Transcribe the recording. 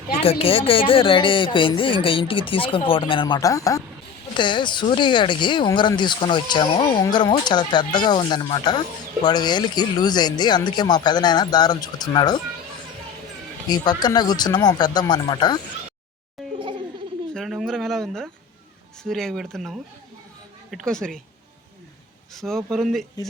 ఇక కేక్ అయితే రెడీ అయిపోయింది. ఇంకా ఇంటికి తీసుకొని పోవడమేనమాట. అయితే సూర్యగాడికి ఉంగరం తీసుకొని వచ్చాము. ఉంగరము చాలా పెద్దగా ఉందన్నమాట. వాడి వేలికి లూజ్ అయింది. అందుకే మా పెదనాయన దారం చుడుతున్నాడు. ఈ పక్కన కూర్చున్న మా పెద్దమ్మ అనమాట. చూడండి ఉంగరం ఎలా ఉందో. సూర్యకి పెడుతున్నాము. పెట్టుకో సూరి, సూపర్ ఉంది.